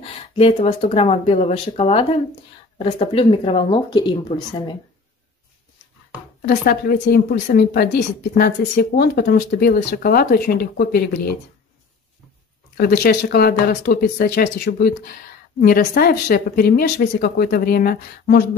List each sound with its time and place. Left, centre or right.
0.0 s speech: left
6.4 s a woman's voice: left
12.7 s a woman's voice: left